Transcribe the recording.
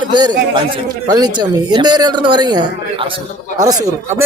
பேரு பழனிசாமி. எந்த ஏரியால இருந்து வரீங்க? அரசூர். அப்படியே.